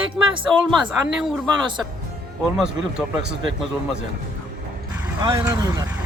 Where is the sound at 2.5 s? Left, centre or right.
Centre.